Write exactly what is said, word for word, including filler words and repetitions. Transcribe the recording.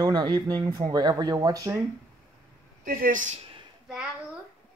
Or evening from wherever you're watching. This is Baru.